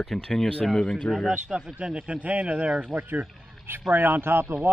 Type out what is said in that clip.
Continuously moving through here. That stuff that's in the container there is what you spray on top of the water.